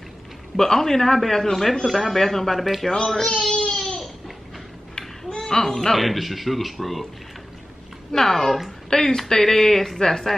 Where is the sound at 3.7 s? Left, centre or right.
Centre.